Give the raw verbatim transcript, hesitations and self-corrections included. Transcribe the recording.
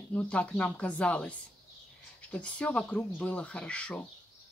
Ну, так нам казалось, что все вокруг было хорошо.